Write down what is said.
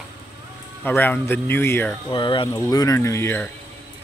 around the New Year or around the Lunar New Year.